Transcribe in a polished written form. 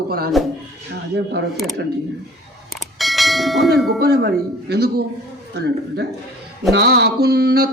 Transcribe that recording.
గొప్ప అని. అదేం పార్వతి ఎట్లంటే, అవును నేను గొప్పనే మరి ఎందుకు అన్నాడు. అంటే నాకున్న.